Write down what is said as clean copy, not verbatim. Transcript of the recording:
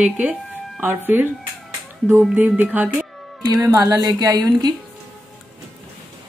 लेके और फिर धूप दीप दिखा के ये मैं माला लेके आई हूँ उनकी।